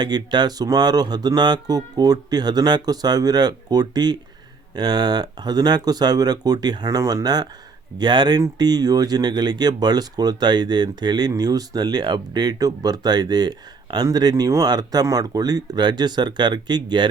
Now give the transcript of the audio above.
ಆಗಿಟ್ಟ ಸುಮಾರು 14,000 ಕೋಟಿ, 14,000 ಕೋಟಿ ಹಣವನ್ನು ಗ್ಯಾರಂಟಿ ಯೋಜನೆಗಳಿಗೆ ಬಳಸ್ಕೊಳ್ತಾ ಇದೆ ಅಂಥೇಳಿ ನ್ಯೂಸ್ನಲ್ಲಿ ಅಪ್ಡೇಟು ಬರ್ತಾ ಇದೆ. ಅಂದರೆ ನೀವು ಅರ್ಥ ಮಾಡ್ಕೊಳ್ಳಿ, ರಾಜ್ಯ ಸರ್ಕಾರಕ್ಕೆ.